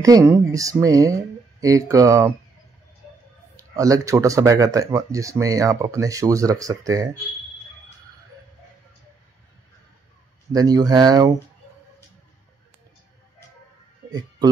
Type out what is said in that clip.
Think इसमें एक अलग छोटा सा बैग आता है जिसमें आप अपने शूज़ रख सकते हैं। Then you have a